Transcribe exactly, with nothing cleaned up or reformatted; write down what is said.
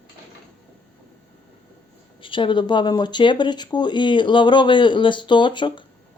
Ще додамо чебречку і лавровий листочок.